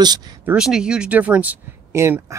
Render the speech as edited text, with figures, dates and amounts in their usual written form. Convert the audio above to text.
There isn't a huge difference in